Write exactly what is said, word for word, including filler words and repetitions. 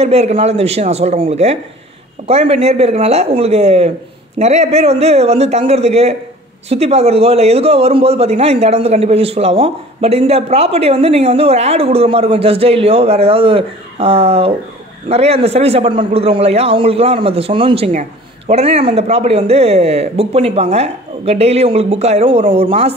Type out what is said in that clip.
Nearby இருக்கனால இந்த விஷயம் நான் சொல்கிறேன் உங்களுக்கு. கோயம்பேடு நியர்பை இருக்கனால உங்களுக்கு நிறைய பேர் வந்து வந்து தங்குறதுக்கு, சுற்றி பார்க்குறதுக்கோ இல்லை எதுக்கோ வரும்போது பார்த்திங்கன்னா இந்த இடம் வந்து கண்டிப்பாக யூஸ்ஃபுல்லாகும். பட் இந்த ப்ராப்பர்ட்டியை வந்து நீங்கள் வந்து ஒரு ஆடு கொடுக்குற மாதிரி இருக்கும். ஜஸ்ட் டெய்லியோ வேறு ஏதாவது நிறைய அந்த சர்வீஸ் அப்பார்ட்மெண்ட் கொடுக்குறவங்க இல்லையா, அவங்களுக்குலாம் நம்ம இதை சொன்னோம்னு வச்சுங்க, உடனே நம்ம இந்த ப்ராப்பர்ட்டி வந்து புக் பண்ணிப்பாங்க. டெய்லி உங்களுக்கு புக் ஆயிரும். ஒரு ஒரு மாதம்.